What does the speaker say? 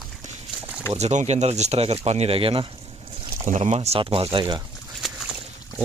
और जड़ों के अंदर जिस तरह अगर पानी रह गया ना तो नरमा साठ मार जाएगा।